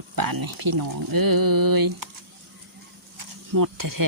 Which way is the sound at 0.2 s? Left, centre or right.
Right.